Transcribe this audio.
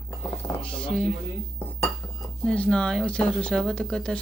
Може, ногті малює? Не знаю, оця рожева така теж.